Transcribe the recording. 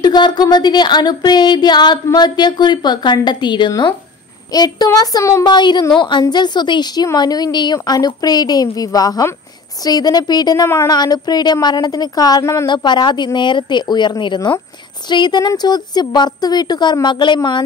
വീട്ടുകാർക്കുമെതിരെ അനുപ്രിയ എഴുതിയ ആത്മഹത്യാക്കുറിപ്പ് കണ്ടെത്തിയിരുന്നു. 8 മാസം മുമ്പായിരുന്നു അഞ്ചൽ സ്വദേശി മനുവിന്റെയും അനുപ്രിയയുടെയും വിവാഹം. സ്ത്രീധന പീഡനമാണ് അനുപ്രിയയുടെ മരണത്തിന് കാരണമെന്ന് പരാതി നേരത്തെ ഉയർന്നിരുന്നു. സ്ത്രീധനം ചോദിച്ച് ഭർത്തൃവീട്ടുകാർ മകളെ